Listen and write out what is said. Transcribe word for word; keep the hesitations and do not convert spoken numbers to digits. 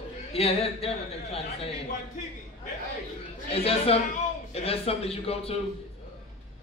Yeah, that, that's what they're trying to say. Is that something? Is that something that you go to?